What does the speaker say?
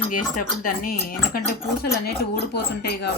చేసేటప్పుడు దాన్ని, ఎందుకంటే పూసలు అనేటివి ఊడిపోతుంటాయి కాబట్టి.